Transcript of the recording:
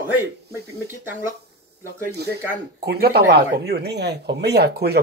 เฮ้ยไม่คิดตังค์หรอกเราเคยอยู่ด้วยกัน คุณก็ตวาดผมอยู่นี่ไง ผมไม่อยากคุยกับ